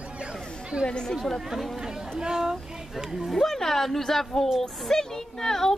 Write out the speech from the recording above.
Je vais aller mettre sur la première. Voilà, nous avons Céline en